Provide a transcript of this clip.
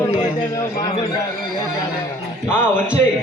వచ్చేయి.